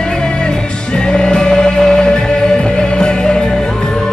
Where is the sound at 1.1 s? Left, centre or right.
Centre.